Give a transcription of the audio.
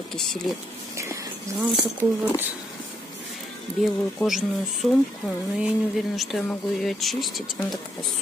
Киселин. Взяла вот такую вот белую кожаную сумку, но я не уверена, что я могу ее очистить. Она такая.